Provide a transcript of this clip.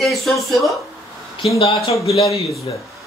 Son soru. Kim daha çok güler yüzlü?